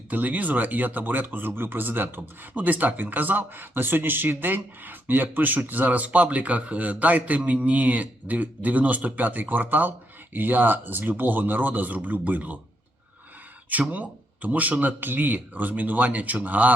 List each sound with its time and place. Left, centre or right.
0.1 s speech: right
13.9 s speech: right